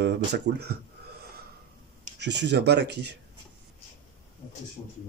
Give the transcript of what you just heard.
Ça coule. Je suis un baraki.